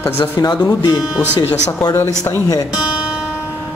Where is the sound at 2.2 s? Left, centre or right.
Left.